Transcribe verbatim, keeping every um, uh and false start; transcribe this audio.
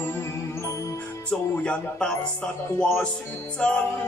做人踏實話說真。